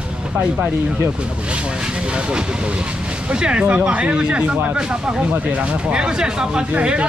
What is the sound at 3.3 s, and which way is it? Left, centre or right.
Speech, centre.